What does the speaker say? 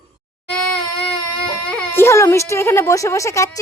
কি হলো মিষ্টু, এখানে বসে বসে কাঁদছিস?